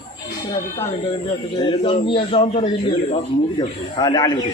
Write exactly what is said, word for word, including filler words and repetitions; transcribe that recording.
তোরা কারেন্ট টারেন্ট নিয়ে যখন তোরা নিয়ে। মুখ দেখো খালি আলি।